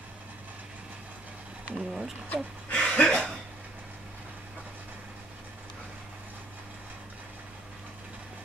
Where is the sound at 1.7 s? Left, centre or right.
Right.